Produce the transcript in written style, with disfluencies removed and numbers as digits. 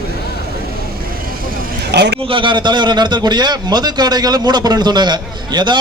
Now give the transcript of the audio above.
திமுக தலைவர் நடத்தக்கூடிய மது கடைகள் மூடப்படும் சொன்னாங்க.